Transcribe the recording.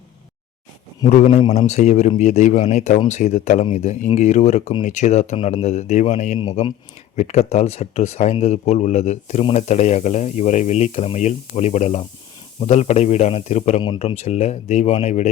முருகனை மணம் செய்ய விரும்பிய தெய்வானை தவம் செய்த தலம் இது. இங்கு இருவருக்கும் நிச்சயதார்த்தம் நடந்தது. தெய்வானையின் முகம் வெட்கத்தால் சற்று சாய்ந்தது போல் உள்ளது. திருமண தடை அகல இவரை வெள்ளிக்கிழமையில் வழிபடலாம். முதல் படைவீடான திருப்பரங்குன்றம் செல்ல தெய்வானை விடை.